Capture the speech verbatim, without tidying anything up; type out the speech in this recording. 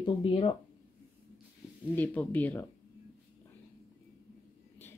Po biro. Hindi po biro.